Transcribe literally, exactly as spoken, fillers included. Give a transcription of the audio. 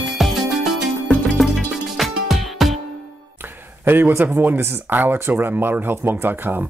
Hey, what's up everyone? This is Alex over at modern health monk dot com.